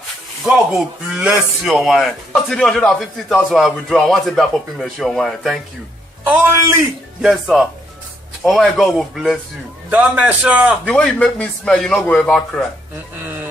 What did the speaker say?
God go bless you, Onwai. 350,000 I withdraw. I want to buy pumping machine, Onwai. Thank you. Only? Yes, sir. Onwai, God will bless you. Don't mention. The way you make me smile, you no go ever cry.